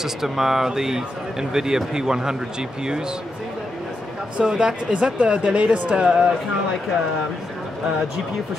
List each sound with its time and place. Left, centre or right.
0.0 s speech: centre
4.4 s speech: centre
6.0 s speech: right